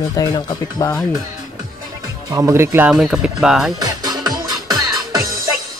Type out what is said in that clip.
Tayo ng kapitbahay eh. Baka magreklamo yung kapitbahay.